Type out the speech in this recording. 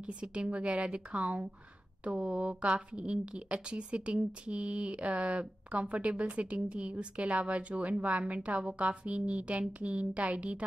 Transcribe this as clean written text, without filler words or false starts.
की सिटिंग वगैरह दिखाऊं तो काफ़ी इनकी अच्छी सिटिंग थी, कंफर्टेबल सिटिंग थी। उसके अलावा जो एनवायरनमेंट था वो काफ़ी neat and clean tidy था।